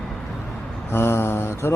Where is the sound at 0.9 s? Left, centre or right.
Left.